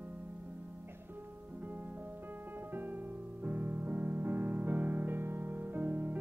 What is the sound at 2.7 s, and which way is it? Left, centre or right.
Music, right.